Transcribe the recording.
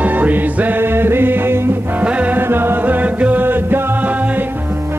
Presenting another good guy.